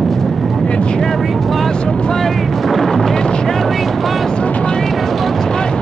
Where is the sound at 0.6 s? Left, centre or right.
Left.